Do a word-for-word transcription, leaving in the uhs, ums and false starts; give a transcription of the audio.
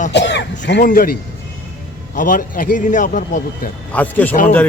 সমন জারি, আবার একই দিনে আপনার পদত্যাগ। আজকে সমন জারি।